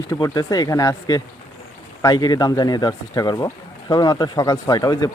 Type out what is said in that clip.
বৃষ্টি পড়তেছে এখানে। আজকে পাইকারি দাম জানিয়ে দেওয়ার চেষ্টা করব। সবে মাত্র সকাল 6টা, ওই যে।